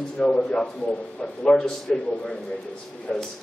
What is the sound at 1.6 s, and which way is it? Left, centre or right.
Speech, centre.